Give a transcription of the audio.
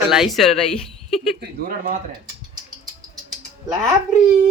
ಐಶ್ವರ್ಯ ರೈ. ದೂರ ಮಾತ್ರ. ಲ್ಯಾಬ್ರಿ.